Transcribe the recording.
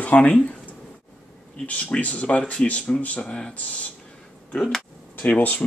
Honey. Each squeeze is about a teaspoon, so that's good. Tablespoon.